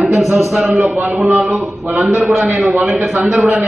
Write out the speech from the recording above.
అంతిమ సంస్కారంలో పాల్గొన్నారు. వాళ్ళందరూ కూడా నేను వాలంటీర్స్ అందరూ కూడా.